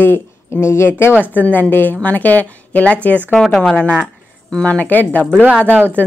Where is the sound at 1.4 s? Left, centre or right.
Left.